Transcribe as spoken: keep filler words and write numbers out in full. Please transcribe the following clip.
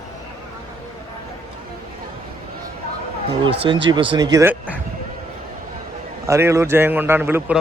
ஒரு செஞ்சி பஸ் நிற்கிது. அரியலூர், ஜெயங்கொண்டான், விழுப்புரம்.